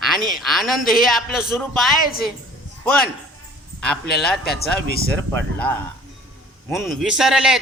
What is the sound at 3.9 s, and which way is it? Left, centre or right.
Speech, centre.